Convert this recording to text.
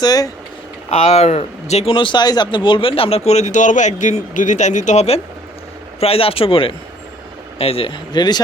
আর যে কোনো সাইজ আপনি বলবেন, আমরা করে দিতে পারবো। একদিন দুই দিন টাইম দিতে হবে। প্রাইস 800 করে। এই যে রেডি।